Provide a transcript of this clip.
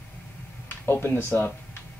Open this up.